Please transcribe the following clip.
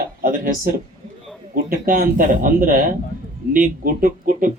ಅದ್ರ ಹೆಸರು ಗುಟ್ಕ ಅಂತಾರ. ಅಂದ್ರ ನೀ ಗುಟುಕ್ ಗುಟುಕ್.